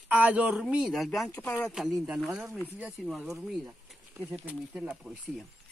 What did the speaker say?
Adormidas, vean qué palabra tan linda, no adormecida, sino adormida, que se permite en la poesía.